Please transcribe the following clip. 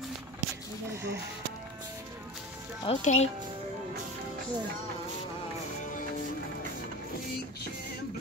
I gotta go. Okay. Yeah.